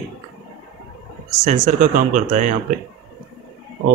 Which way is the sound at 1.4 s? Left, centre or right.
Right.